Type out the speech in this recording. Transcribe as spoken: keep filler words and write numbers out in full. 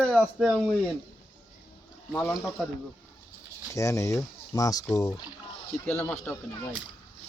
আস্তে আমি মালন টাকা দিব। কেন এই মাছ কো? শীতকালে মাছটাও কেন ভাই?